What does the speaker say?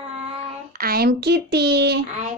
I'm Kitty.